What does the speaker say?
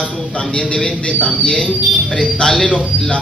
También deben de también prestarle las